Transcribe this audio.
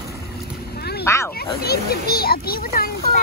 Mommy, Wow. You just saved a bee. A bee was on his back.